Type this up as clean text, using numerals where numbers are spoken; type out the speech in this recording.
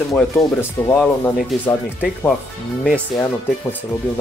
Mu je to obrestovalo na nekih zadnjih tekmah, vmes je eno tekmo celo bil.